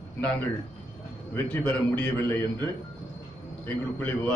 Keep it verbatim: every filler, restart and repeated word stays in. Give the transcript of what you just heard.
நாங்கள் வெற்றி பெற முடியவில்லை என்று எங்களுக்குள்ளே விவா-